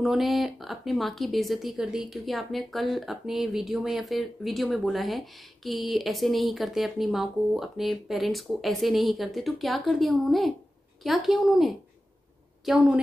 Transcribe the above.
उन्होंने अपने माँ की बेइज्जती कर दी, क्योंकि आपने कल अपने वीडियो में या फिर वीडियो में बोला है कि ऐसे नहीं करते अपनी माँ को, अपने पेरेंट्स को ऐसे नहीं करते, तो क्या कर दिया उन्होंने? क्या किया उन्होंने? क्या उन्होंने?